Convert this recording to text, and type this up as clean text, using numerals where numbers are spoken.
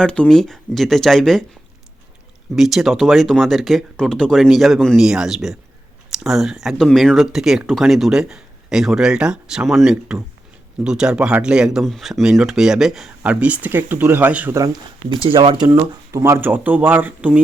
তুমি যেতে চাইবে বিচে ততবারই তোমাদেরকে টোটোতে করে নিয়ে যাবে এবং নিয়ে আসবে। আর একদম মেন রোড থেকে একটুখানি দূরে এই হোটেলটা, সামান্য একটু দু চার পা হাঁটলেই একদম মেন রোড পেয়ে যাবে। আর বিচ থেকে একটু দূরে হয়, সুতরাং বিচে যাওয়ার জন্য তোমার যতবার তুমি।